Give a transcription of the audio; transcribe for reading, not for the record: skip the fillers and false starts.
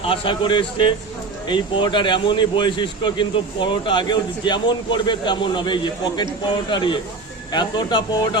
আশা করে এসছে। এই পরোটার এমনই বৈশিষ্ট্য, কিন্তু পরোটা আগেও যেমন করবে তেমন হবে। এই যে পকেট পরোটা নিয়ে এতটা পরোটা।